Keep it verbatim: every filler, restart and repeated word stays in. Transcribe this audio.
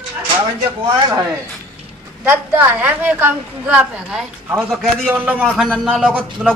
बाबा को आएगा है। दद्दा है, मैं काम कुआ पे गए। हाँ तो कह दिया उन लोग माखन नन्ना लोग।